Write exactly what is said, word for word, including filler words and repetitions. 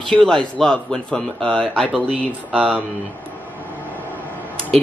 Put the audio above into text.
Here Lies Love went from, uh, I believe, um,